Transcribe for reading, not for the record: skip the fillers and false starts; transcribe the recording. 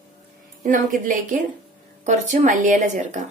ഇനി നമുക്കിതിലേക്ക് കുറച്ച് മല്ലിയില ചേർക്കാം.